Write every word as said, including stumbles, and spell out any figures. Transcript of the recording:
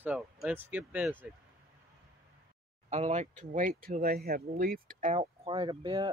So let's get busy. I like to wait till they have leafed out quite a bit.